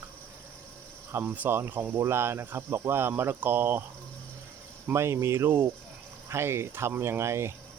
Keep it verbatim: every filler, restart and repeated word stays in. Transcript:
คำสอนของโบราณนะครับ บอกว่ามะละกอ ไม่มีลูก ให้ทำยังไง